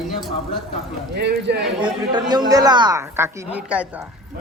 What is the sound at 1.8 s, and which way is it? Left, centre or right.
A woman's voice, centre.